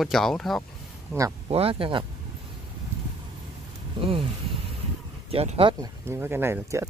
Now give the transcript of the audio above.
Có chỗ thoát ngập quá cho ngập. Chết hết nè, nhưng mà cái này là chết.